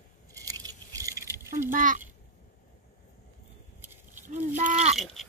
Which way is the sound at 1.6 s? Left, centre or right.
Right.